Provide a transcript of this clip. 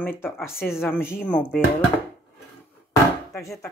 Mi to asi zamží mobil. Takže.